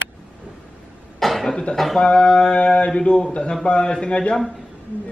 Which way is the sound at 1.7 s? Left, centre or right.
Centre.